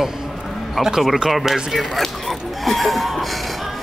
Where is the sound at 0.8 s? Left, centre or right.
Centre.